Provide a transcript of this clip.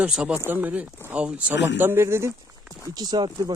Sabahtan beri dedim. 2 saattir bak.